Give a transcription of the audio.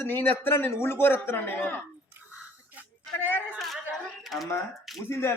నేను ఎత్తున్నాను, నేను ఊళ్ళు కోరెత్తున్నాను నేను. అమ్మా ముసిందే.